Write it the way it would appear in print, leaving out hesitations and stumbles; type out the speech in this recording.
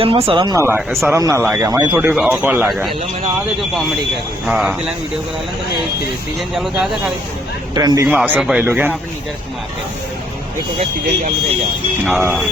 માં શરમ ના લાગે, શરમ ના લાગે, આમાં થોડી ઓકવર્ડ લાગે. પહેલો મહિનો આવે જો કોમેડી કરી. પેલા વિડીયો કરાવે ને તમે એ જ કીધું, સીઝન ચાલુ થાય છે ખાલી. ટ્રેન્ડિંગમાં આવશે પહેલું કે. આપણે નીકળશું માર્કેટ, એક વખત સીઝન ચાલુ થઈ જાય. હા.